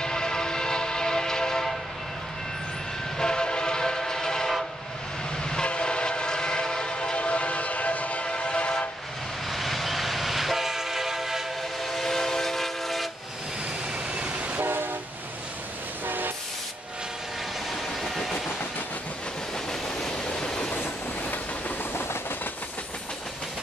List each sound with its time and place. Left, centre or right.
0.0 s train: centre
3.2 s train: centre
7.2 s train: left
8.3 s train: left
9.5 s train: centre
11.8 s train: centre
13.9 s vehicle: right
14.6 s train: right
16.1 s train: right
17.6 s train: centre
19.5 s train: centre
20.7 s train: left
21.9 s train: left